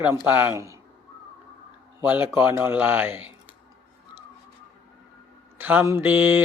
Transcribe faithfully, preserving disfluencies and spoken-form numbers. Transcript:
ลำปาง วันละกรออนไลน์ ทำดี